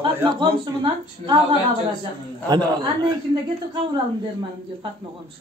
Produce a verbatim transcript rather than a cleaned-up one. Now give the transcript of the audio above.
Fatma komşumla kavga kavuracak. Anne, Annen kimde getir kavuralım dermanım diyor Fatma komşu.